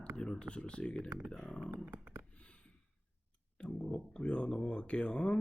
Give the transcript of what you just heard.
이런 뜻으로 쓰이게 됩니다. 딴 거 없고요. 넘어갈게요.